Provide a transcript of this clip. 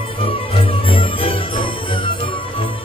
(no speech)